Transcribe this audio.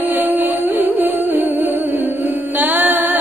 إنا.